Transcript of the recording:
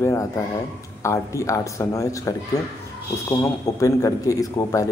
आता है RT809H करके, उसको हम ओपन करके इसको पहले।